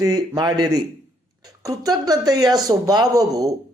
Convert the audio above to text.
ಮಾಡಿರಿ. ಕೃತಜ್ಞತೆಯ ಸ್ವಭಾವವು.